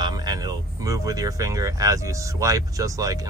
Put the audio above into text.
And it'll move with your finger as you swipe, just like in